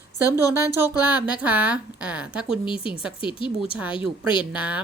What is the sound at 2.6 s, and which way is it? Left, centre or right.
Speech, centre.